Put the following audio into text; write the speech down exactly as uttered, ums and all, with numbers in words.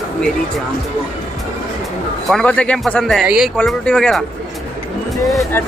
मेरी जान। कौन कौन से गेम पसंद है? यही call of duty वगैरह? मुझे।